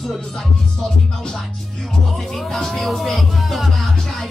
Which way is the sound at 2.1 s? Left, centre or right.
Centre.